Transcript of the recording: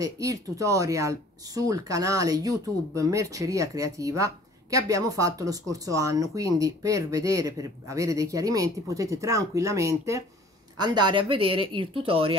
Il tutorial sul canale YouTube Merceria Creativa che abbiamo fatto lo scorso anno, quindi per vedere, per avere dei chiarimenti, potete tranquillamente andare a vedere il tutorial.